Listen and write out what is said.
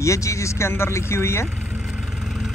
ये चीज़ इसके अंदर लिखी हुई है।